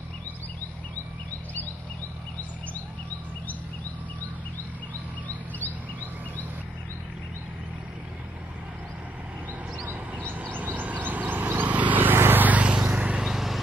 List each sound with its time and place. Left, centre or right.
9.8 s vehicle: right
13.2 s vehicle: centre